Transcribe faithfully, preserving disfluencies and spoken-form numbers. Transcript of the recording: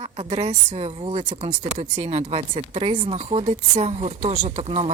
Адресою вулиця Конституційна, двадцять три знаходиться гуртожиток номер.